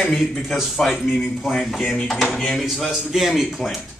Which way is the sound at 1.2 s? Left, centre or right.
Centre.